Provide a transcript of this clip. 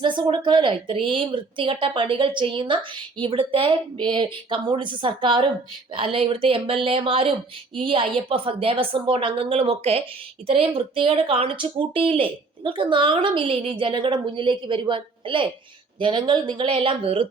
കൊടുക്കാനാ? ഇത്രയും വൃത്തികെട്ട പണികൾ ചെയ്യുന്ന ഇവിടുത്തെ കമ്മ്യൂണിസ്റ്റ് സർക്കാരും അല്ലെ ഇവിടുത്തെ MLA-മാരും ഈ അയ്യപ്പ ദേവസ്വം ബോർഡ് അംഗങ്ങളുമൊക്കെ ഇത്രയും വൃത്തികേട് കാണിച്ചു കൂട്ടിയില്ലേ? നിങ്ങൾക്ക് നാണമില്ലേ ഇനി ജനങ്ങളുടെ മുന്നിലേക്ക് വരുവാൻ, അല്ലേ? ജനങ്ങൾ നിങ്ങളെല്ലാം വെറുത്തു.